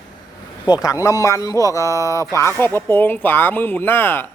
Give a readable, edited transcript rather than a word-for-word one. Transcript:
พวกถังน้ำมัน พวกฝาครอบกระโปรง ฝามือหมุนหน้า